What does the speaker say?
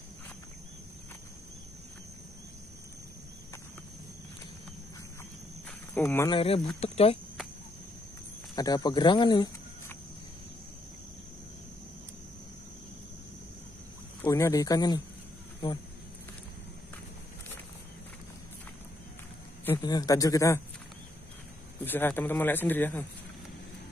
Oh, mana airnya butek coy. Ada apa gerangan ini? Oh, ini ada ikannya nih. Ini tajir kita. Bisa teman-teman lihat sendiri ya.